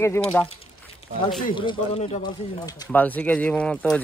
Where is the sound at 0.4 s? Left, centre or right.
Left.